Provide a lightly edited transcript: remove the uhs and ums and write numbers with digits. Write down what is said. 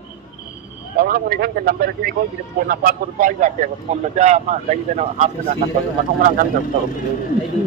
ꯇꯧꯔꯝꯒꯅꯤ ꯈꯪꯗꯦ, ꯅꯝꯕꯔꯁꯤ ꯑꯩꯈꯣꯏꯒꯤꯗ ꯐꯣꯟ ꯑꯄꯥꯛꯄꯗꯨ ꯄꯥꯏ ꯌꯥꯗꯦꯕ, ꯐꯣꯟ ꯃꯆꯥ ꯑꯃ ꯂꯩꯗꯅ ꯍꯥꯞꯇꯅ ꯅꯝꯕꯔꯗꯨ ꯃꯊꯣꯡ ꯃꯔꯝ ꯈꯪꯗꯕ ꯇꯧꯔꯛꯄ꯫